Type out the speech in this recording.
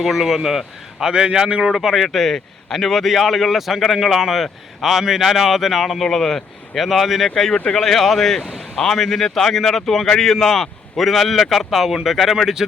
കൊള്ളുമെന്ന്. അതെ, ഞാൻ നിങ്ങളോട് പറയട്ടെ, അനവധി ആളുകളുടെ സങ്കടങ്ങളാണ് ആമീൻ അനാഥനാണെന്നുള്ളത്. എന്നാൽ നിന്നെ കൈവിട്ട് കളയാതെ ആമീൻ നിന്നെ താങ്ങി നടത്തുവാൻ കഴിയുന്ന ഒരു നല്ല കർത്താവുണ്ട്. കരമടിച്ച്.